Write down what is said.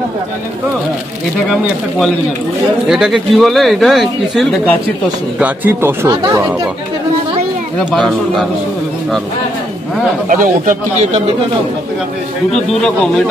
এটাকে আমি একটা কোয়ালিটি দেবো। এটাকে কি বলে? এটা কি সিল্ক? এটা গাছি তসর। গাছি তসর, বাবা। এটা 1200 1200। দারুণ। আচ্ছা, ওটার থেকে এটা বেটার হবে? দুটো দু রকম। এটা।